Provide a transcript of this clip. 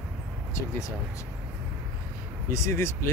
Check this out. You see this place?